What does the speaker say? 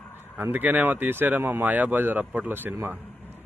అందుకనేమో తీసారేమో మాయాబజార్ అప్పట్లో సినిమా.